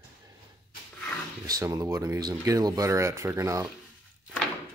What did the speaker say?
Here's some of the wood I'm using. I'm getting a little better at figuring out.